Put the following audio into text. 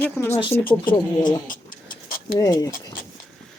Як воно Вона ще не попробувала. Як.